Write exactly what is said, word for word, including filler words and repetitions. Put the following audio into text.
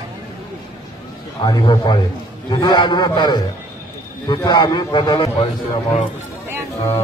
আনিব পাৰে। যদি আনিব পাৰে, তেতিয়া আমি বদলত পাৰিছে আমাৰ।